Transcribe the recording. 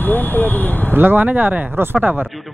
लगवाने जा रहे हैं रोसड़ा टावर।